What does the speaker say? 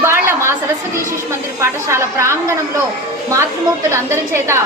ఇవాళ మా సరస్వతి శిశు మందిర్ పాఠశాల ప్రాంగణంలో మాతృమూర్తులు అందరి చేత